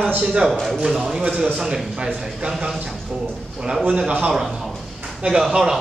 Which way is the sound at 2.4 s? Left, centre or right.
Centre.